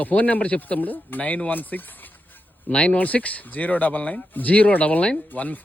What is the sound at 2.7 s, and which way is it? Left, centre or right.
Speech, left.